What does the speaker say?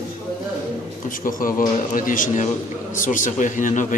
Qimçika xwe va radiation ya source xwe xîne nav.